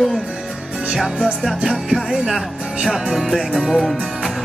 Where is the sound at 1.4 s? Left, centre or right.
Centre.